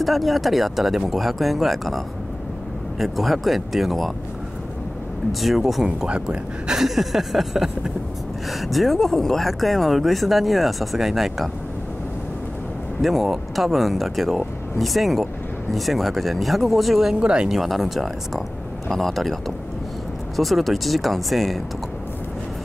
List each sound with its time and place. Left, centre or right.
0.0 s speech: centre
5.4 s speech: centre
5.9 s speech: centre
6.8 s speech: centre
13.0 s speech: centre
17.2 s speech: centre
17.5 s speech: centre
18.9 s speech: centre